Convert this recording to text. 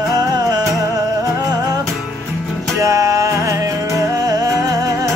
Jireh.